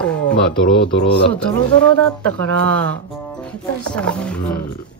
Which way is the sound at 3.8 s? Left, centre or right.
Centre.